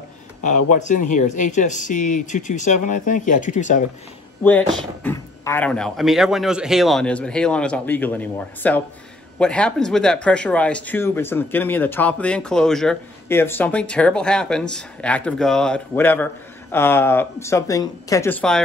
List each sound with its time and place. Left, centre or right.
0.7 s speech: left
4.4 s speech: centre